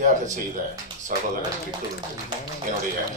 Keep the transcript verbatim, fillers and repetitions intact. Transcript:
செய்த சகோதரர் கிட்டுவுக்கு என்னுடைய.